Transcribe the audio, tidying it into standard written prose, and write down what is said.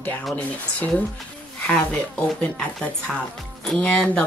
Down in it too. Have it open at the top and the